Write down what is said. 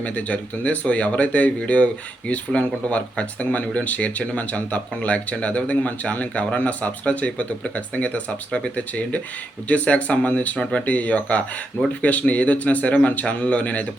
అయితే జరుగుతుంది. సో ఎవరైతే ఈ వీడియో యూస్ఫుల్ అనుకుంటే వారికి ఖచ్చితంగా మన వీడియోని షేర్ చేయండి, మన ఛానల్ తప్పకుండా లైక్ చేయండి. అదేవిధంగా మన ఛానల్ ఇంకా ఎవరన్నా సబ్స్క్రైబ్ చేయకపోతే ఇప్పుడు ఖచ్చితంగా అయితే సబ్స్క్రైబ్ అయితే చేయండి. విద్యుత్ శాఖకు సంబంధించినటువంటి ఈ యొక్క నోటిఫికేషన్ ఏది వచ్చినా సరే మన ఛానల్లో నేనైతే.